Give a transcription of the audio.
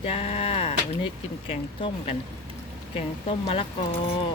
จ้า วันนี้กินแกงส้มกัน แกงส้มมะละกอ